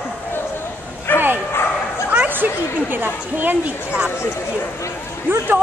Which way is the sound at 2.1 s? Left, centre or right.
Right.